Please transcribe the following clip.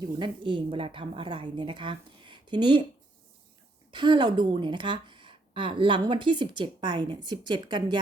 อยู่นั่นเองเวลาทำอะไรเนี่ยนะคะ ทีนี้ ถ้าเราดูเนี่ยนะคะ หลังวันที่ 17 ไปเนี่ย 17 กันยา